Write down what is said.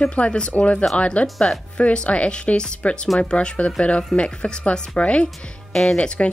Apply this all over the eyelid, but first I actually spritz my brush with a bit of MAC Fix Plus spray, and that's going